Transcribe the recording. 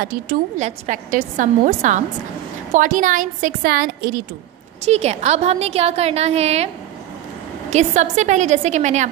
32. Let's practice some more sums. 49, 6 and 82. ठीक है, अब हमने क्या करना है कि सबसे पहले जैसे कि मैंने।